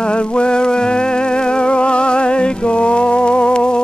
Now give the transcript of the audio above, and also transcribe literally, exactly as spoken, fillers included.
And where'er I go.